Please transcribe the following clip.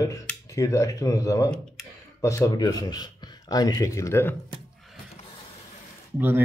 Kilidi açtığınız zaman basabiliyorsunuz. Aynı şekilde. Burada.